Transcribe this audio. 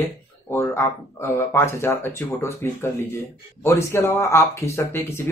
और आप 5000 अच्छी फोटोज क्लिक कर लीजिए। और इसके अलावा आप खींच सकते हैं किसी भी।